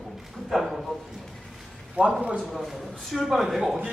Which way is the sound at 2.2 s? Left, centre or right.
Right.